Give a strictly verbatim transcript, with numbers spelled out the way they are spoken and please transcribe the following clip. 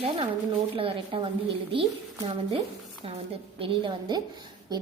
நான் வந்து நோட்டில் கரெக்டாக வந்து எழுதி நான் வந்து நான் வந்து வெளியில் வந்து.